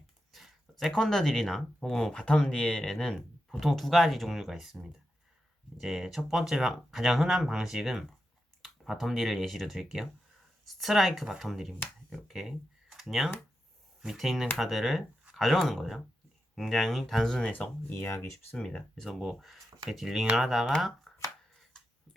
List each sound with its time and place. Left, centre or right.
0.3 s a sound: centre
0.9 s speech: centre
18.0 s speech: left
18.5 s speech: centre
21.1 s shuffling cards: centre